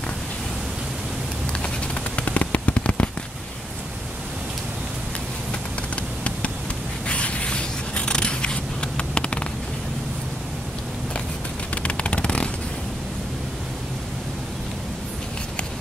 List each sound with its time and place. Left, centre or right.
2.1 s a sound: left
7.1 s scissors: left
11.7 s vehicle: left